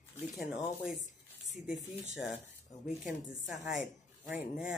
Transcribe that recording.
We can always see the future, but we can decide right now.